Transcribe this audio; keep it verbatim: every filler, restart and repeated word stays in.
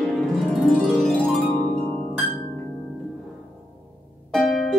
(no speech)